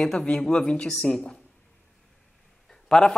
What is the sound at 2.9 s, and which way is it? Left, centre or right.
Speech, centre.